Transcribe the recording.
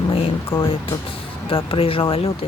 Ми інколи тут, да, приїжджали люди.